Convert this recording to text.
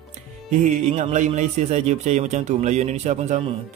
Hihi, ingat Melayu Malaysia saja percaya macam tu, Melayu Indonesia pun sama.